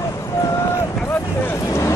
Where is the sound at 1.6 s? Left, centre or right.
Left.